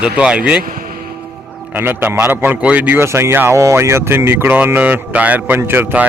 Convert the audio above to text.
જતો હાઈવે. અને તમારે પણ કોઈ દિવસ અહીંયા આવો, અહીંયાથી નીકળો ને ટાયર પંચર થાય.